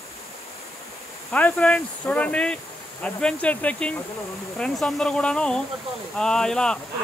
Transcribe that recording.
Hi friends, చూడండి adventure trekking friends అందరూ కూడాను ఇలా.